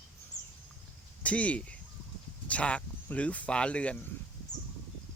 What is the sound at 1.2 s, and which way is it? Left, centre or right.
Speech, centre.